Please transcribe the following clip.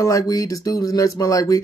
Like weed, the students and nurses smell like weed.